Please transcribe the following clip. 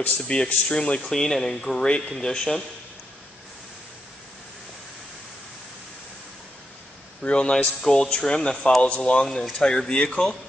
Looks to be extremely clean and in great condition. Real nice gold trim that follows along the entire vehicle.